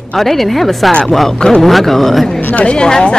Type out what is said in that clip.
Oh, they didn't have a sidewalk. Oh my God. No, they didn't have a